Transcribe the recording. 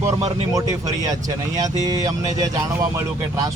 ટ્રાન્સફોર્મરની મોટી ફરિયાદ છે અને અહીંયાથી અમને જે જાણવા મળ્યું કે.